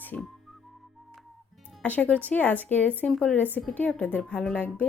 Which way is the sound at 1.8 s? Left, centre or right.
Centre.